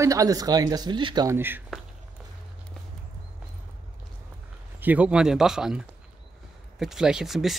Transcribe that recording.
In alles rein, das will ich gar nicht. Hier, guck mal den Bach an. Wird vielleicht jetzt ein bisschen.